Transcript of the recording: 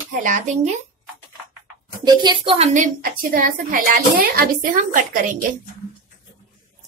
फैला देंगे। देखिए, इसको हमने अच्छी तरह से फैला लिया है। अब इसे हम कट करेंगे।